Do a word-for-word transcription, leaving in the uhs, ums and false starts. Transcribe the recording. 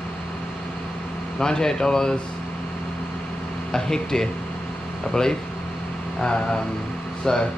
ninety-eight dollars a hectare, I believe. Um, so.